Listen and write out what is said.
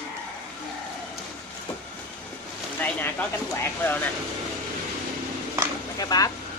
Đây nè, có cánh quạt rồi nè, cái bát.